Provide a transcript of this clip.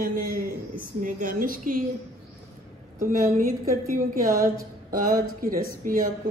मैंने इसमें गार्निश की है। तो मैं उम्मीद करती हूँ कि आज की रेसिपी आपको।